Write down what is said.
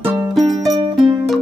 (no speech)